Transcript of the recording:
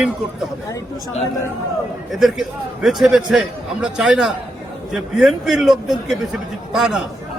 করতে হবে। এদেরকে বেছে বেছে, আমরা চাই না যে বিএনপির লোকজনকে বেছে বেছে, তা না।